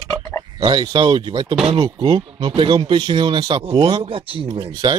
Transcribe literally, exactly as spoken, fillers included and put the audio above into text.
Aí, saúde. Vai tomar no cu. Não pegamos peixe nenhum nessa porra. Ô, cadê o gatinho, velho? Certo?